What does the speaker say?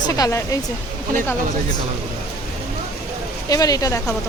Colour, এই যে এখানে কালার। এবার এটা দেখাবো।